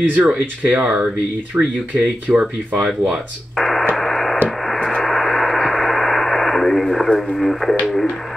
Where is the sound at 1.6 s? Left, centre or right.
Right.